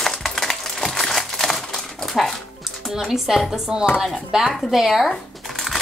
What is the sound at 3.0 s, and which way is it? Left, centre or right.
Speech, centre.